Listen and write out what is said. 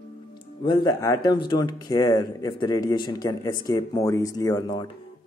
Well, the atoms don't care if the radiation can escape more easily or not.